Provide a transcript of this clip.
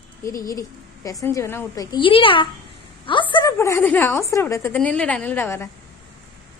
இரி இரி, பிசைஞ்சு வேணா விட்டு வைக்க. இரிடா, அவசரப்படாதடா, அவசரப்படாத. நில்லுடா நில்லுடா, வரேன்.